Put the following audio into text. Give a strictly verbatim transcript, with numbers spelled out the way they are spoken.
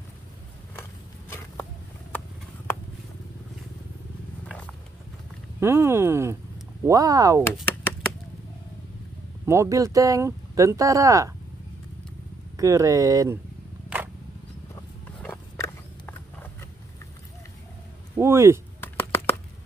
Hmm, wow. Mobil tank tentara. Keren. Wih.